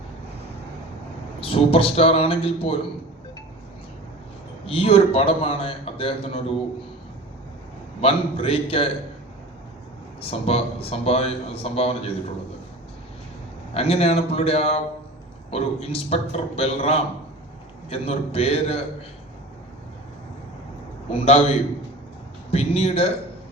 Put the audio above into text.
Super star ആണെങ്കിൽ പോലും ഈ ഒരു പടമാണ് അദ്ദേഹത്തിനൊരു വൻ ബ്രേക്ക് സംഭാവന ചെയ്തിട്ടുള്ളത്. അങ്ങനെയാണ് പുള്ളിയുടെ ആ ഒരു ഇൻസ്പെക്ടർ ബൽറാം എന്നൊരു പേര് ഉണ്ടാവുകയും പിന്നീട്.